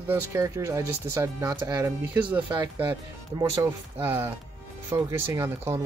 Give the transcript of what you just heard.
Those characters, I just decided not to add them because of the fact that they're more so focusing on the Clone